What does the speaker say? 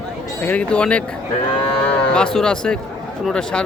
এখানে কিন্তু অনেক বাছুর আছে, কোনোটা ষাঁড়।